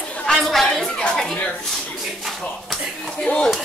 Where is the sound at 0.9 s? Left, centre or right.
Left.